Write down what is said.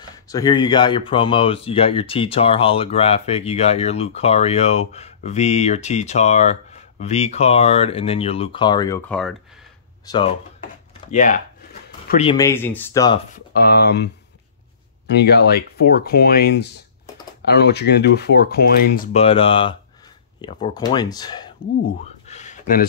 So here you got your promos, you got your Ttar holographic, you got your Lucario V, your Ttar V card, and then your Lucario card. So yeah, pretty amazing stuff. And you got like 4 coins. I don't know what you're gonna do with 4 coins, but yeah, 4 coins. Ooh. And then a